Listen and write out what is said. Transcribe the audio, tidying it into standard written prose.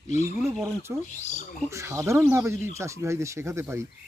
এইগুলো বরঞ্চ খুব সাধারণভাবে যদি চাষি ভাইদের শেখাতে পারি।